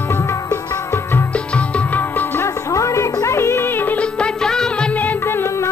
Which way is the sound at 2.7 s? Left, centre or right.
Left.